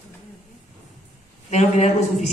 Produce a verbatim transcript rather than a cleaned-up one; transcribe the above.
De no querer lo suficiente.